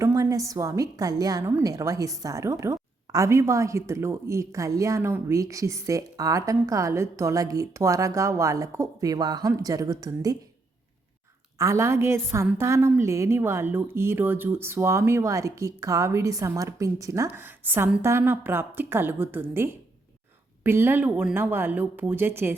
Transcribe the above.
సుబ్రహ్మణ్య స్వామి కళ్యాణం నిర్వహిస్తారు. అవివాహితులు ఈ కళ్యాణం వీక్షిస్తే ఆటంకాలు తొలగి త్వరగా వాళ్లకు వివాహం జరుగుతుంది. అలాగే సంతానం లేని వాళ్ళు ఈరోజు స్వామివారికి కావిడి సమర్పించిన సంతాన ప్రాప్తి కలుగుతుంది. పిల్లలు ఉన్నవాళ్ళు పూజ చేస్తే.